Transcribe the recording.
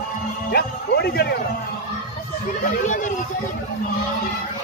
ഓടിക്കറി.